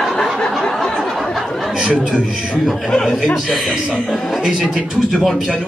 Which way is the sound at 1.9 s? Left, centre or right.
Right.